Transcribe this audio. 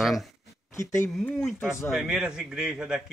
Que tem muitos anos. As primeiras igrejas daqui.